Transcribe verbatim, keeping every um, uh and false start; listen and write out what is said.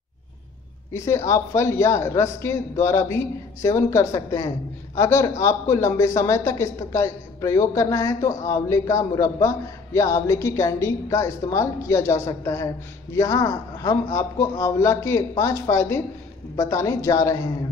इसे आप फल या रस के द्वारा भी सेवन कर सकते हैं। अगर आपको लंबे समय तक इसका प्रयोग करना है तो आंवले का मुरब्बा या आंवले की कैंडी का इस्तेमाल किया जा सकता है। यहाँ हम आपको आंवला के पांच फायदे बताने जा रहे हैं।